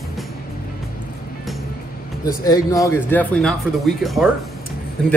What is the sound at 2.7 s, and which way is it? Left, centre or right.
Speech, centre.